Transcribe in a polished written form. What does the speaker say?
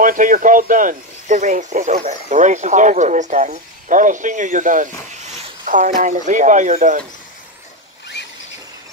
Until you're called done. The race is over. The race is over. Car 2 is done. Carlos Sr., you're done. Car 9 is done. Levi, you're done.